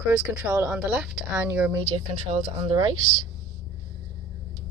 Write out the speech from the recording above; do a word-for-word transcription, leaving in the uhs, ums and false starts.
Cruise control on the left and your media controls on the right.